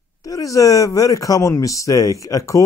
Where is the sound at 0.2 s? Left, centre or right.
Left.